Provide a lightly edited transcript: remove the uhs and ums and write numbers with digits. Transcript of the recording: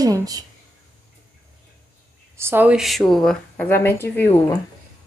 Gente? Sol e chuva, casamento de viúva.